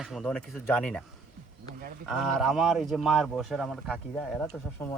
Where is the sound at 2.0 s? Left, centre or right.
Centre.